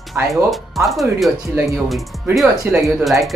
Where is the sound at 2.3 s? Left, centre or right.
Centre.